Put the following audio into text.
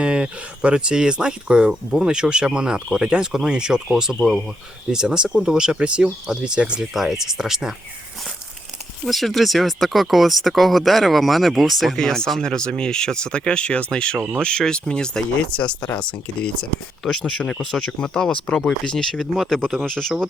Перед цією знахідкою був знайшов ще монетку. Радянську, ну нічого такого особливого. Дивіться, на секунду лише присів, а дивіться, як злітається. Страшне. Ну що ж, друзі, ось такого дерева в мене був сигнальчик. Поки я сам не розумію, що це таке, що я знайшов. Ну щось мені здається старесеньке, дивіться. Точно, що не кусочок металу, спробую пізніше відмити, бо тому що.